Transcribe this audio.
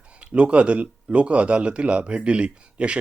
लोक अदालतीला भेट दिली.